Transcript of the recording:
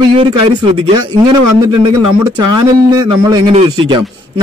ഈ ഒരു കാര്യം ശ്രദ്ധിക്കുക. ഇങ്ങനെ വന്നിട്ടുണ്ടെങ്കിൽ നമ്മുടെ ചാനലിനെ നമ്മൾ എങ്ങനെ രക്ഷിക്കാം?